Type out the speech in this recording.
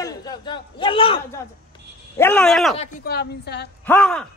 एलहुँ एलहुँ एलहुँ। की कहब अमीन साहब? हाँ हाँ।